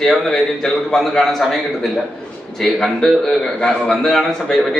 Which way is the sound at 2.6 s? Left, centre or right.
Centre.